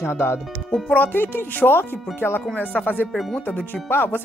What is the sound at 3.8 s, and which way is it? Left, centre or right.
Speech, left.